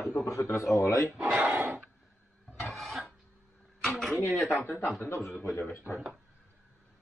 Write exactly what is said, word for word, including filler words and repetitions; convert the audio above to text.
I poproszę teraz o olej. Nie, nie, nie, tamten, tamten, dobrze że powiedziałeś, tak.